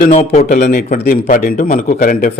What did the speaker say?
No portal అనేటువంటిది important మనకు current.